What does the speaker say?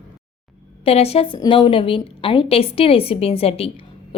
तर अशाच नवनवीन आणि टेस्टी रेसिपींसाठी.